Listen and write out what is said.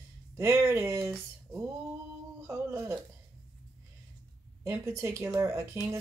There it is. Ooh, hold up. In particular, a King of